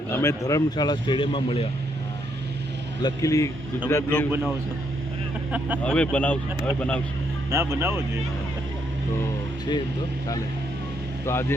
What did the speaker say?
અમે ધર્મશાળા સ્ટેડિયમમાં મળ્યા. લકીલી ગુજરાતી. બનાવો છો? હવે બનાવશું, હવે બનાવશું. ના, બનાવો જોઈએ. તો છે એમ તો ચાલે. તો આજે.